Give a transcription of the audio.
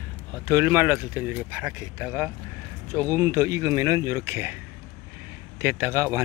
덜 말랐을 때는 이렇게 파랗게 있다가 조금 더 익으면은 이렇게 됐다가.